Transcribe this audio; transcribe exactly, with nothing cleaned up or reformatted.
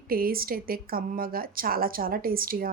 Taste అయితే కమ్మగా చాలా చాలా టేస్టీగా.